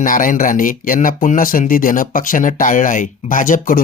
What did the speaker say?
नारायण राणे यांना पुन्हा संधी देणं पक्षानं टाळलं आहे. भाजपकडून.